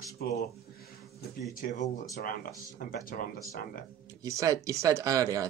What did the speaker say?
Explore the beauty of all that's around us and better understand it. You said earlier.